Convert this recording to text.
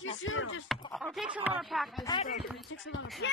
You do just it takes a lot of practice. It takes a lot of practice.